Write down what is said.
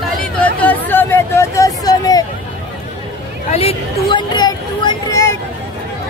खाली 200-200 में, 200-200 में, खाली 200 200।